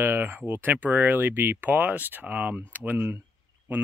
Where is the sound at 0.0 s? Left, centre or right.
Right.